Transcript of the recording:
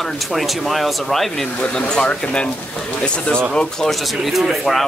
122 miles arriving in Woodland Park, and then they said there's a road closure, it's going to be 3 to 4 hours.